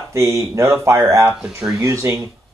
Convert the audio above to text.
The notifier app that you're using.